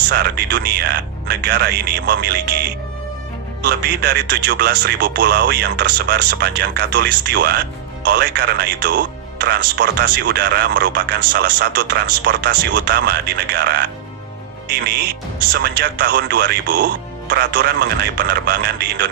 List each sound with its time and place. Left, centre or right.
0.1 s speech: right
3.6 s speech: right
15.5 s speech: right